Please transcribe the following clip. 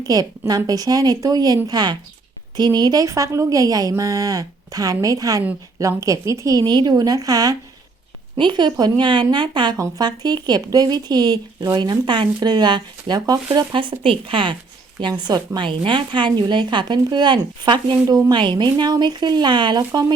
เก็บนำไปแช่ในตู้เย็นค่ะ ทีนี้ได้ฟักลูกใหญ่ ๆ มา ทานไม่ทันลองเก็บวิธีนี้ดูนะคะ นี่คือผลงานหน้าตาของฟักที่เก็บด้วยวิธีโรยน้ำตาลเกลือ แล้วก็เคลือบพลาสติกค่ะ ยังสดใหม่น่าทานอยู่เลยค่ะเพื่อนๆ ฟักยังดูใหม่ไม่เน่าไม่ขึ้นลาแล้วก็ไม่